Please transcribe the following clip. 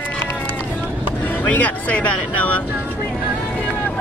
What do you got to say about it, Noah?